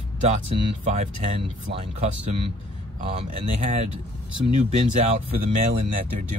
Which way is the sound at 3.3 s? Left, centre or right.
Right.